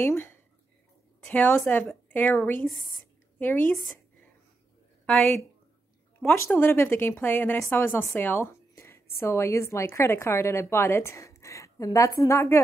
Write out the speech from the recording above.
Tales of Arise. I watched a little bit of the gameplay and then I saw it was on sale. So I used my credit card and I bought it. And that's not good.